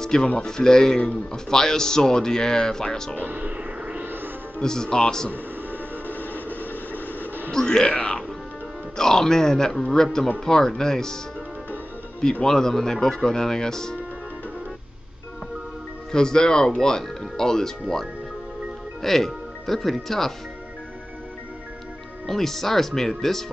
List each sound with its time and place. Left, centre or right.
0.0 s music: centre
0.4 s a man's voice: centre
3.2 s speech: right
4.0 s music: right
4.6 s a man's voice: centre
6.0 s a sound: left
7.5 s a man's voice: centre
8.9 s a man's voice: centre
12.4 s a man's voice: centre
16.1 s a man's voice: centre
19.0 s speech: centre
22.2 s a man's voice: centre